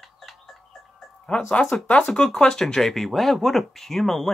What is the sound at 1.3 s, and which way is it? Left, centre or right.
Speech, left.